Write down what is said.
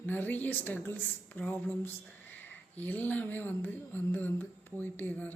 நிறைய struggles, problems எல்லாமே வந்து வந்து வந்து போயிட்டே தான்.